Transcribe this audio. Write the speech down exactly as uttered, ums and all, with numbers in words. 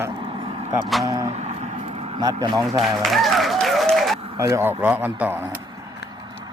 กลับมา นัดกับน้องชายไว้ เราจะออกเลาะกันต่อนะฮะ